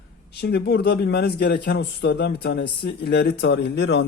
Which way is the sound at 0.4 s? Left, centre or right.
Left.